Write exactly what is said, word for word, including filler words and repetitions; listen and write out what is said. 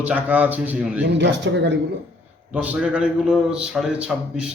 চাকা আছে সেই অনুযায়ী। যেমন দশ টাকা গাড়িগুলো? দশ চাকা গাড়িগুলো সাড়ে ছাব্বিশ।